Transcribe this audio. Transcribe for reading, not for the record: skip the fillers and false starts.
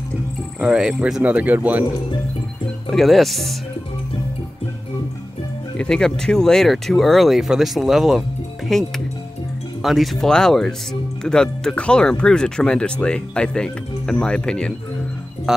All right, where's another good one? Look at this. You think I'm too late or too early for this level of pink on these flowers? The color improves it tremendously, I think, in my opinion.